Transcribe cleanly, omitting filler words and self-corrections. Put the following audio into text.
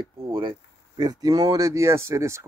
Eppure, per timore di essere